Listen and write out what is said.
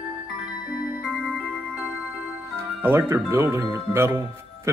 I like their building metal.